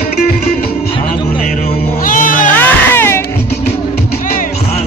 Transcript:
ফাগুনের।